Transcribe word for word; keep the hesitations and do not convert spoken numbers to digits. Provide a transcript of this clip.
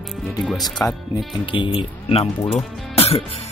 Jadi gua sekat, ini tangki enam puluh.